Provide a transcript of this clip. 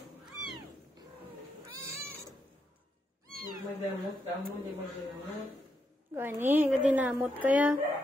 Di madamot, amo, di madinamot. Gani, gadinamot kaya.